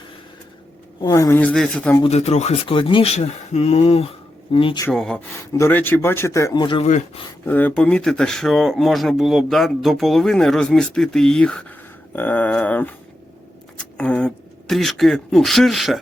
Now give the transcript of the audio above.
Ой, мені здається, там буде трохи складніше. Ну, нічого. До речі, бачите, може, ви помітите, що можна було б, да, до половини розмістити їх трішки, ну, ширше.